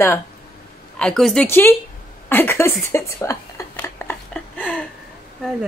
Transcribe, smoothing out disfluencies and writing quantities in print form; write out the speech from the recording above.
À cause de qui? À cause de toi. Ah.